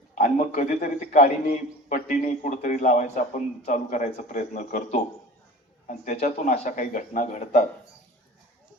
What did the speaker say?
आणि मग कधीतरी ती काडीने पट्टीने कुठंतरी लावायचा आपण चालू करायचा प्रयत्न करतो आणि त्याच्यातून अशा काही घटना घडतात.